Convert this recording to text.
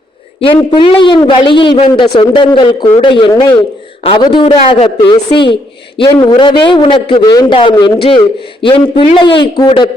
என் பிள்ளையின் வழியில் வந்த சொந்தங்கள் கூட என்னை அவதூறாக பேசி என் உறவே உனக்கு வேண்டாம் என்று என் பிள்ளையை கூட.